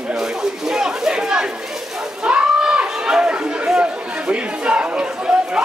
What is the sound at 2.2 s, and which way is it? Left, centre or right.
Chatter, centre.